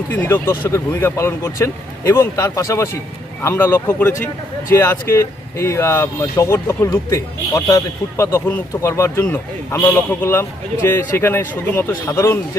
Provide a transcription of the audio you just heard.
নীরব দর্শকের ভূমিকা পালন করছেন এবং তার পাশাপাশি আমরা লক্ষ্য করেছি যে আজকে এই জবরদখল রুখতে, অর্থাৎ ফুটপাত দখলমুক্ত করবার জন্য আমরা লক্ষ্য করলাম যে সেখানে শুধুমাত্র সাধারণ যে